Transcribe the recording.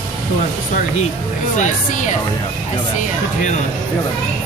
Come on, it's starting to heat. I can see it. Ooh, I see it. Oh, yeah. I see it. Put your hand on it. Feel it.